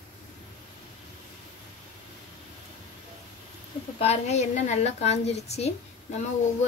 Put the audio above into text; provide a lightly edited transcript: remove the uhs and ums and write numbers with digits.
இப்போ பாருங்கள், எண்ணெய் நல்லா காஞ்சிருச்சு. நம்ம ஒவ்வொரு